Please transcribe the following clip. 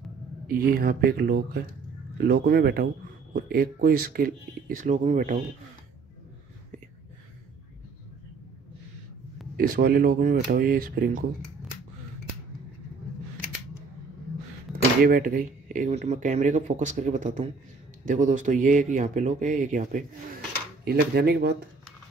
ये यहाँ पे एक लॉक है, लॉक में बैठा हूँ और एक को इस लॉक में बैठा हूँ, इस वाले लॉक में बैठा हूँ ये स्प्रिंग को। तो ये बैठ गई। एक मिनट मैं कैमरे का फोकस करके बताता हूँ। देखो दोस्तों, ये एक यहाँ पे लॉक है, एक यहाँ पे। ये लग जाने के बाद।